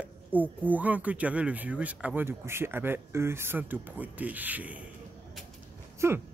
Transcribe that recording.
Au courant que tu avais le virus avant de coucher avec eux sans te protéger.